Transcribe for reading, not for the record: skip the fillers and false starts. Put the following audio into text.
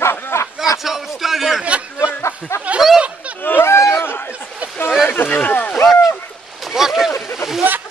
That's how it's done here. Fuck it.